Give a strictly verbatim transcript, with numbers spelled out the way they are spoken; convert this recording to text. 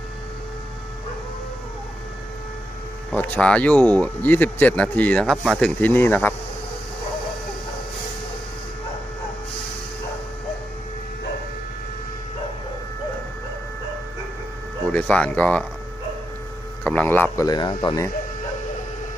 ก็ช้าอยู่ ยี่สิบเจ็ด นาทีนะครับ มาถึงที่นี่นะครับ ผู้โดยสารก็ กำลังหลับกันเลยนะตอนนี้